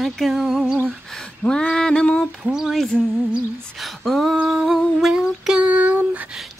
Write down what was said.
Go. Animal poisons. Oh, welcome.